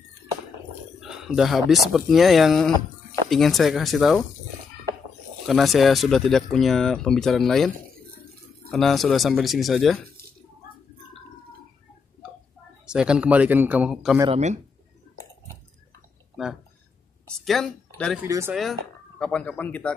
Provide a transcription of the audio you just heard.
Udah habis sepertinya yang ingin saya kasih tahu, karena saya sudah tidak punya pembicaraan lain. Karena sudah sampai di sini saja. Saya akan kembalikan ke kameramen. Nah, sekian dari video saya. Kapan-kapan kita